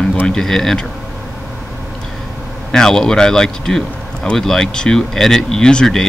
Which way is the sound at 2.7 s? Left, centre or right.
Centre.